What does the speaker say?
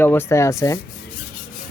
অবস্থায় আছে।